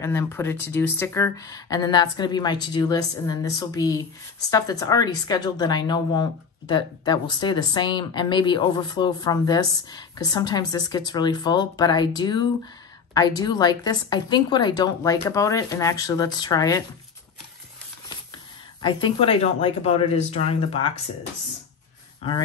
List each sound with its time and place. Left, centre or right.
0.0 s speech: centre
18.8 s speech: centre
22.2 s speech: centre